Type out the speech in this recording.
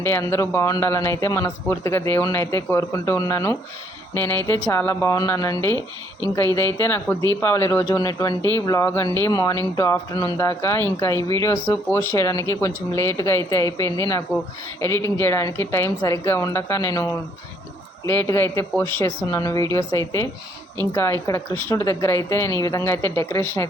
అందరూ బాగుండాలని అయితే మనస్ఫూర్తిగా దేవుణ్ణి అయితే కోరుకుంటూ ఉన్నాను. నేనైతే చాలా బాగున్నానండి. ఇంకా ఇదైతే నాకు దీపావళి రోజు ఉన్నటువంటి వ్లాగ్ అండి, morning to afternoon దాకా. ఇంకా ఈ వీడియోస్ పోస్ట్ చేయడానికి కొంచెం లేట్గా అయితే అయిపోయింది. నాకు ఎడిటింగ్ చేయడానికి టైం సరిగ్గా ఉండక నేను లేట్గా అయితే పోస్ట్ చేస్తున్నాను వీడియోస్ అయితే. ఇంకా ఇక్కడ కృష్ణుడి దగ్గర అయితే నేను ఈ విధంగా అయితే డెకరేషన్.